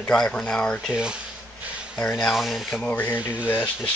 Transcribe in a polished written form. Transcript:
Drive for an hour or two every now and then, come over here and do this. Just